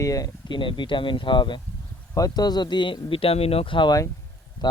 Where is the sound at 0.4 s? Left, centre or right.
Left.